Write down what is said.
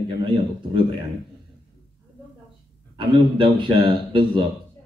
الجامعية يا دكتور رضا، يعني عاملين لهم دوشه بالظبط.